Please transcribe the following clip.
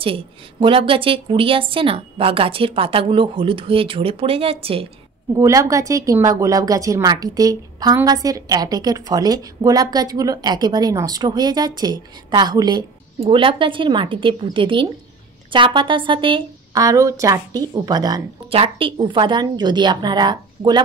গোলাপ গাছে কুড়ি আসছে না বা গাছের পাতাগুলো হলুদ হয়ে ঝরে পড়ে যাচ্ছে, গোলাপ গাছে কিংবা গোলাপ গাছের মাটিতে ফাঙ্গাসের অ্যাটাকের ফলে গোলাপ গাছগুলো একেবারে নষ্ট হয়ে যাচ্ছে, তাহলে গোলাপ গাছের মাটিতে পুঁতে দিন চা পাতার সাথে আরও চারটি উপাদান। চারটি উপাদান যদি আপনারা গোলাপ